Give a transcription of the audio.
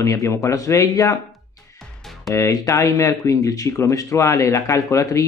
Abbiamo qua la sveglia, il timer, quindi il ciclo mestruale, la calcolatrice.